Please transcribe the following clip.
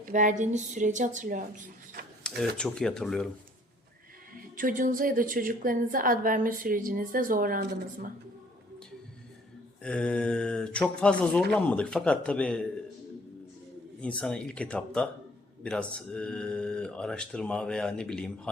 Verdiğiniz süreci hatırlıyor musunuz? Evet, çok iyi hatırlıyorum. Çocuğunuza ya da çocuklarınıza ad verme sürecinizde zorlandınız mı? Çok fazla zorlanmadık fakat tabii insanı ilk etapta biraz araştırma veya ne bileyim.